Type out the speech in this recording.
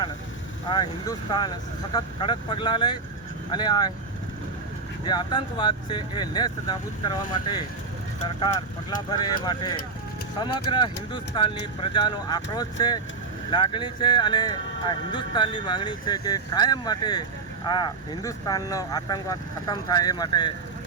આ હિન્દુસ્તાન સખત કડક પગલાં લે અને આ જે આતંકવાદ છે એ નેસ્ત નાબૂદ કરવા માટે સરકાર પગલાં ભરે એ માટે સમગ્ર હિન્દુસ્તાનની પ્રજાનો આક્રોશ છે, લાગણી છે અને આ હિન્દુસ્તાનની માંગણી છે કે કાયમ માટે આ હિન્દુસ્તાનનો આતંકવાદ ખતમ થાય એ માટે.